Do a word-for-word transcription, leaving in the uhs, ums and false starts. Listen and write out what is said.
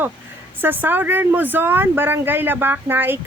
Sa Southern Luzon, Barangay Labac, Naic.